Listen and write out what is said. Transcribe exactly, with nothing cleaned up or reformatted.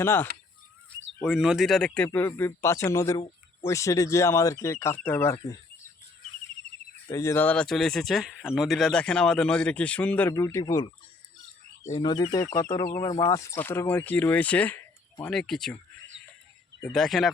না, ওই নদীটা দেখতে পাচ্ছেন, নদীর ওই সাইডে যেয়ে আমাদেরকে কাটতে হবে আর কি। তো এই যে দাদারা চলে এসেছে, আর নদীটা দেখেন, আমাদের নদীটা কি সুন্দর, বিউটিফুল। এই নদীতে কত রকমের মাছ, কত রকমের কি রয়েছে, অনেক কিছু। তো দেখেন।